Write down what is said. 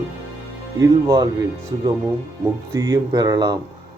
இல்வாழ்வில் சுகமும் முக்தியும் பெறலாம்.